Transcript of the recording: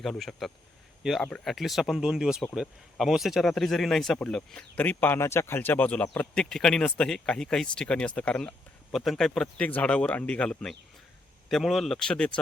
घालू शकतात. हे आपण ॲटलिस्ट आपण 2 दिवस पकडूयात. अमावस्येच्या रात्री जरी नाही सापडलं तरी पानाच्या खालच्या बाजूला, प्रत्येक ठिकाणी नसतं हे, काही काहीच ठिकाणी असतं, कारण पतंग काही प्रत्येक झाडावर अंडी घालत नाही. त्यामुळं लक्ष देत.